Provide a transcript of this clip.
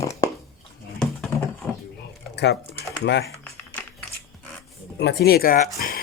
ครับ มาที่นี่ก็